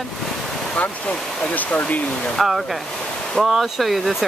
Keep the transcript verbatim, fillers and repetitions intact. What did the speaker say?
I'm still, I just started eating again. Oh, okay. Well, I'll show you this area.